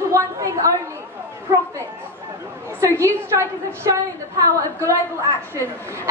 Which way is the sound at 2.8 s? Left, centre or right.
Right.